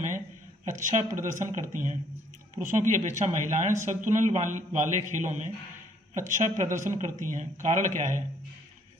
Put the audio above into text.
में अच्छा प्रदर्शन करती हैं। पुरुषों की अपेक्षा महिलाएं संतुलन वाले खेलों में अच्छा प्रदर्शन करती हैं, कारण क्या है?